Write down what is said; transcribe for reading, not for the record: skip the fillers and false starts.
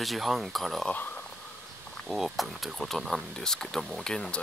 時半からオープンということなんですけども、現在。